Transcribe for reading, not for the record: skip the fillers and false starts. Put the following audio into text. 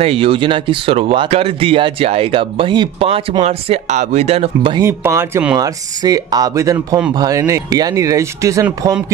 योजना की शुरुआत कर दिया जाएगा। वहीं 5 मार्च से आवेदन फॉर्म भरने यानी रजिस्ट्रेशन फॉर्म की।